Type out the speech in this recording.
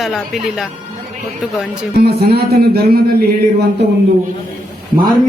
ಪಿಲಿಲ ಒಟ್ಟುಗ ಒಂಜಿ. ನಮ್ಮ ಸನಾತನ ಧರ್ಮದಲ್ಲಿ ಹೇಳಿರುವಂತ ಒಂದು ಮಾರ್ಮಿಕ.